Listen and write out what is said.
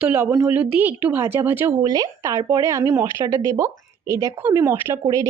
তো লবণ হলুদ দিয়ে একটু ভাজা ভাজা হলে তারপরে আমি মশলাটা দেবো। এই দেখো আমি মশলা করে।